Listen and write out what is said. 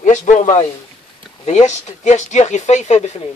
יש בור מים, ויש טיח יפהפה בפנים.